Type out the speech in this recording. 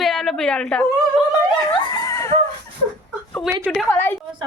বেড়ালো বিড়ালটা। ওই ছুটে পালাই।